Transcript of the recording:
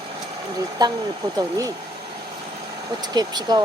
우리 땅을 보더니 어떻게 비가.